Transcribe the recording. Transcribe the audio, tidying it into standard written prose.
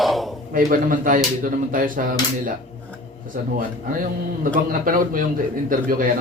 May iba naman tayo. Dito naman tayo sa Manila, sa San Juan. Ano yung napanood mo yung interview kay ano?